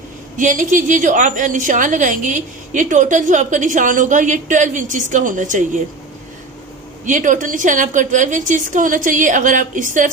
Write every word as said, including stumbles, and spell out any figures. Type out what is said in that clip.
यानी कि ये जो आप निशान लगाएंगे, ये टोटल जो आपका निशान होगा ये ट्वेल्व इंचेस का होना चाहिए। ये टोटल निशान आपका ट्वेल्व इंचेस का होना चाहिए। अगर आप इस तरफ।